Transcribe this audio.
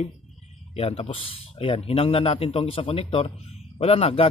Yan, tapos ayan, hinang na natin tong isang connector. Wala na.